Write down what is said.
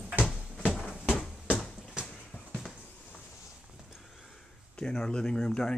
Again, our living room, dining